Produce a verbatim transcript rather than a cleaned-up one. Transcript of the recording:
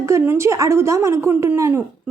దగ్గర నుంచి అడుగుదాం అనుకుంటున్నాను.